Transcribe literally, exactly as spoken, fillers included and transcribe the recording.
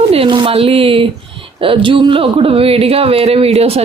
నేను మళ్ళీ జూమ్లో కూడా విడిగా వేరే వీడియోస్.